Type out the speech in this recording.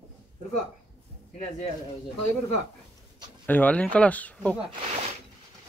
ارفع. هنا زيادة. طيب ارفع. أيوه، علين خلاص فوق. ارفع.